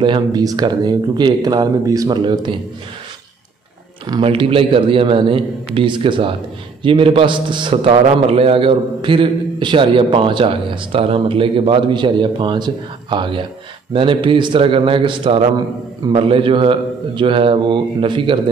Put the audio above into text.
हम 20 कर देंगे क्योंकि एक कनाल में 20 मरले होते हैं। मल्टीप्लाई कर दिया मैंने 20 के साथ, ये मेरे पास 17 मरले आ गया और फिर 0.5 आ गया। 17 मरले के बाद भी 0.5 आ गया। मैंने फिर इस तरह करना है कि 17 मरले जो है वो नफ़ी कर दें।